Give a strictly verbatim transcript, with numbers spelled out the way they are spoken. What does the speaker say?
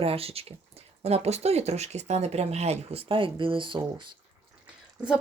Пюрешечки. Вона постоїть трошки і стане прям геть густа, як білий соус.